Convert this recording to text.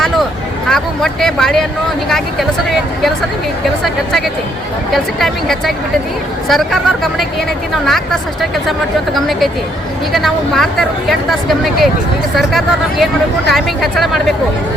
ಹಾಲು ಹಾಗೂ ಮೊಟ್ಟೆ, ಬಾಳೆಹಣ್ಣು. ಹೀಗಾಗಿ ಕೆಲಸ ಹೆಚ್ಚಾಗೈತಿ. ಕೆಲಸದ ಟೈಮಿಂಗ್ ಹೆಚ್ಚಾಗಿ ಬಿಟ್ಟೈತಿ. ಸರ್ಕಾರದವ್ರ ಗಮನಕ್ಕೆ ಏನೈತಿ, ನಾವು 4 ತಾಸು ಅಷ್ಟೇ ಕೆಲಸ ಮಾಡ್ತೀವಿ ಅಂತ ಗಮನಕ್ಕೆ ಐತಿ. ಈಗ ನಾವು ಮಾಡ್ತಾ ಇರೋದು 8 ತಾಸು ಗಮನಕ್ಕೆ ಐತಿ. ಈಗ ಸರ್ಕಾರದವ್ರು ನಮ್ಗೆ ಏನು ಮಾಡಬೇಕು? ಟೈಮಿಂಗ್ ಹೆಚ್ಚಳ ಮಾಡಬೇಕು.